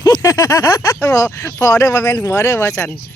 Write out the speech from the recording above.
บ่พอเด้อว่าแม่นหัวเด้อว่าซั่น